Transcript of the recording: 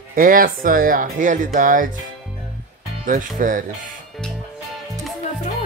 Essa é a realidade das férias. Isso vai pra onde?